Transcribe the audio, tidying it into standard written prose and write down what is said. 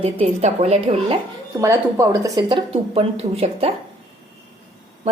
तेल तापवायला ठेवलेलं आहे. तुम्हाला तूप आवडत असेल तर तूप पण ठेवू शकता.